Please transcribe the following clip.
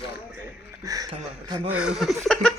थांबा थांबा.